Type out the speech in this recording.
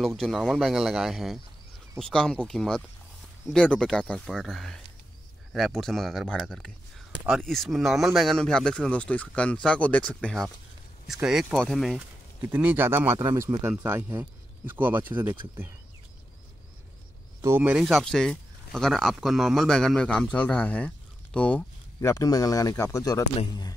लोग जो नॉर्मल बैंगन लगाए हैं उसका हमको कीमत 1.5 रुपये के आसपास पड़ रहा है, रायपुर से मंगाकर भाड़ा करके। और इसमें नॉर्मल बैंगन में भी आप देख सकते हैं दोस्तों, इसका कंसा को देख सकते हैं आप, इसका एक पौधे में कितनी ज़्यादा मात्रा में इसमें कंसा आई है, इसको आप अच्छे से देख सकते हैं। तो मेरे हिसाब से अगर आपका नॉर्मल बैंगन में काम चल रहा है तो ग्राफ्टिंग बैंगन लगाने की आपको ज़रूरत नहीं है।